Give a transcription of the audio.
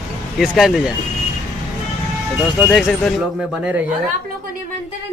किसका इंतजार? तो दोस्तों देख सकते हो ब्लॉग में बने रहिएगा। आप लोग को निमंत्रण।